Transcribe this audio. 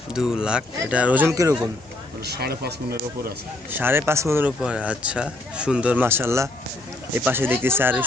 2 লাখ। এটা ওজন কিরকম? 5.5 মনের ওপর আছে। 5.5 মনের উপরে। আচ্ছা, সুন্দর মাশাল্লাহ। এ পাশে দেখতেছি আরো।